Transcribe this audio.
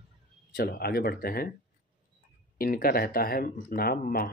चलो आगे बढ़ते हैं। इनका रहता है नाम।